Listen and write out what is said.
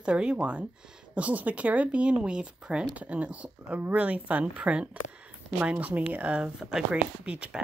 31. This is the Caribbean weave print, and it's a really fun print. Reminds me of a great beach bag.